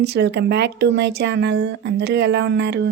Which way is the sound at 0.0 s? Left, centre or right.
Right.